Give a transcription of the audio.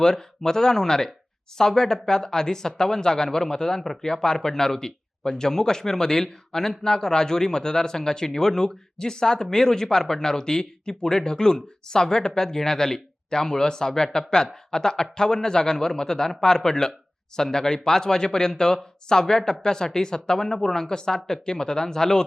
मतदान होणार आहे. सहाव्या टप्प्यात आधी 57 जागांवर मतदान प्रक्रिया पार पडणार होती, पण जम्मू काश्मीरमधील अनंतनाग राजौरी मतदारसंघाची निवडणूक जी 7 मे रोजी पार पडणार होती, ती पुढे ढकलून सहाव्या टप्प्यात घेण्यात आली. त्यामुळं सहाव्या टप्प्यात आता 58 जागांवर मतदान पार पडलं. संध्याकाळी 5 वाजेपर्यंत सहाव्या टप्प्यासाठी 57.7% मतदान झालं होतं.